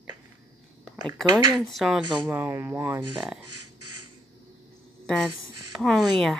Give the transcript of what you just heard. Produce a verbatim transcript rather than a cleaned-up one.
I could install the wrong one, but that's probably a